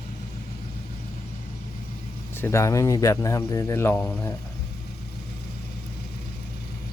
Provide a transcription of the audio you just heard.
เสียดายไม่มีแบตนะครับได้ลองนะฮะ